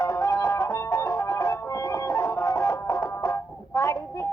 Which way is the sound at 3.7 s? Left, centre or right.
Left.